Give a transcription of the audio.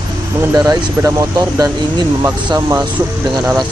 Mengendarai sepeda motor dan ingin memaksa masuk dengan alasan.